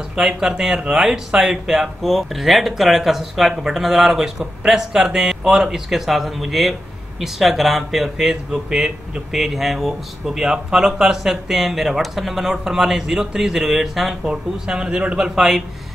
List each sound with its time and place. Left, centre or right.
0.1 s speech: centre
14.2 s speech: centre